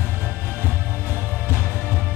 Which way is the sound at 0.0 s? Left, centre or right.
Right.